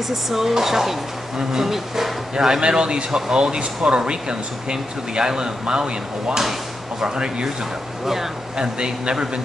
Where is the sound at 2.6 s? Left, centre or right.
Right.